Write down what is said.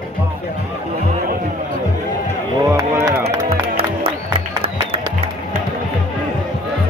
Boa, goleirão.